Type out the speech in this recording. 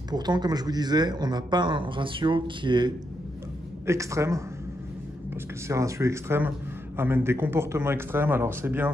Pourtant, comme je vous disais, on n'a pas un ratio qui est extrême, parce que ces ratios extrêmes amènent des comportements extrêmes. Alors c'est bien.